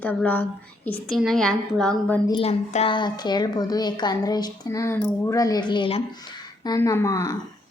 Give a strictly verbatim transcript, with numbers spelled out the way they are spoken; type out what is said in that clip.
Vlog ಇಷ್ಟು ದಿನ ಯಾಕೆ ವ್ಲಾಗ್ ಬಂದಿಲ್ಲ ಅಂತ ಕೇಳ್ಬೋದು. ಯಾಕಂದರೆ ಇಷ್ಟು ದಿನ ನಾನು ಊರಲ್ಲಿ ಇರಲಿಲ್ಲ. ನಾನು ನಮ್ಮ.